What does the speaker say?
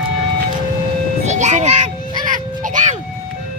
Jangan, Mama, pegang.